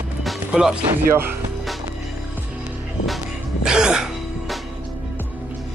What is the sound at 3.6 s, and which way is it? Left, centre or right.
Music, centre.